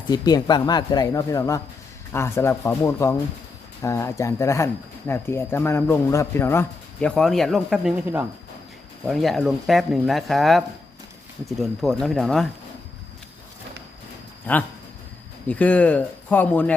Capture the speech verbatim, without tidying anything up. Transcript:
สิเปลี่ยงปังมากก็ได้เนาะพี่น้องเนาะอ่าสำหรับข้อมูลของ อ่าอาจารย์แต่ละท่านนะที่อาตมานำลงนะครับพี่น้องเนาะเดี๋ยวขออนุญาตลงแป๊บหนึ่งนะพี่น้อง ขออนุญาตเอาลงแป๊บหนึ่งนะครับ มันจะโดนโทษเนาะพี่น้องเนาะ อ่ะ นี่คือข้อมูลใน